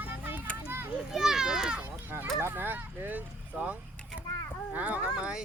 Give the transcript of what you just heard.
รับนะ หนึ่ง สอง เอาใหม่